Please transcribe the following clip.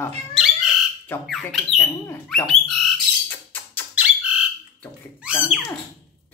Chọc cái cắn à, chọc. Chọc cái cắn à.